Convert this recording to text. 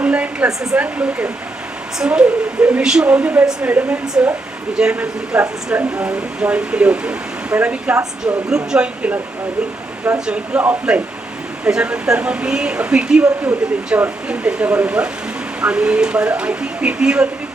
Online क्लासेसाक लोक येता. So wish you all the best, madam and sir. Vijaya ma'am, me classes join केले होते. पहिला मी class group join केला, group class join केला ऑफलाईन. त्याच्यानंतर मग मी पीटीवरती होते त्यांच्यावरती, त्यांच्याबरोबर. आणि बरं, I think पीटीवरती me.